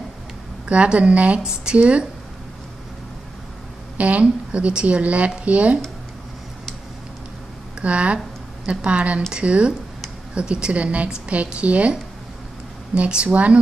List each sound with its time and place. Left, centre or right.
0.7 s a woman's voice: right
4.0 s a woman's voice: right
7.8 s a woman's voice: right
12.9 s a woman's voice: right